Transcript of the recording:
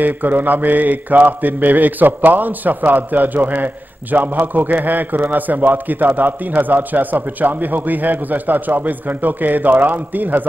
Corona में एक दिन में 105 अफराद जो हैं जाँ बहक हो गए हैं। कोरोना से अमवात की तादाद 3695 हो गई है। गुज़श्ता 24 घंटों के दौरान 3000।